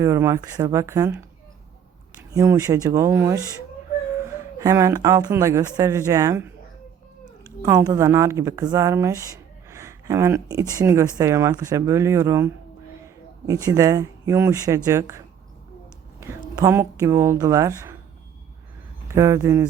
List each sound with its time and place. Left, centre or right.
0.0 s speech: centre
2.3 s speech: centre
4.6 s speech: centre
7.6 s speech: centre
13.5 s speech: centre
16.2 s speech: centre
19.1 s speech: centre